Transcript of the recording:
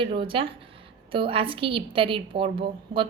রোজা, তো আজকে ইফতারির পর্ব। গত